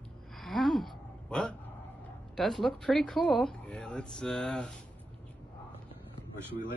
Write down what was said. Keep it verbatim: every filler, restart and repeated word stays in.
Wow. What? Does look pretty cool. Yeah, let's, uh, where should we lay?